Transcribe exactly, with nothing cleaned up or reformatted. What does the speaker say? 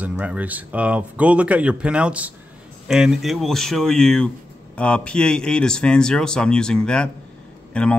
And Rat Rigs. Uh, go look at your pinouts, and it will show you uh, P A eight is fan zero, so I'm using that, and I'm